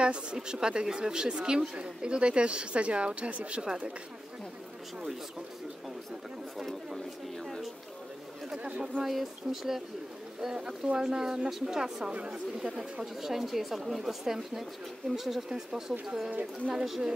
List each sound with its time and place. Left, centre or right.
0.0 s speech: right
8.6 s speech: right
9.0 s speech: centre
12.1 s speech: right
12.5 s speech: centre
15.5 s speech: centre
16.3 s speech: right
16.7 s speech: centre